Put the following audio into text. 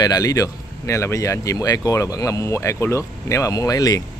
Về đại lý được. Nên là bây giờ anh chị mua Eco là vẫn là mua Eco lướt nếu mà muốn lấy liền.